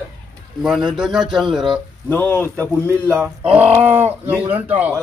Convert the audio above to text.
Mais ne denya cɛn le dɛ. Non, c'est pour 1000 là. Oh, ɲawulen ta.